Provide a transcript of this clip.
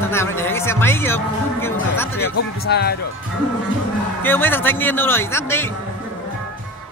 Thằng nào lại để cái xe máy kia không kêu thằng dắt đi. Không sai được. Kêu mấy thằng thanh niên đâu rồi dắt đi.